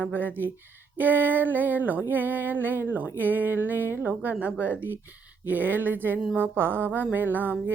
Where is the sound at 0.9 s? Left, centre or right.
Right.